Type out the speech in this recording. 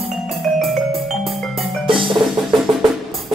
(no speech)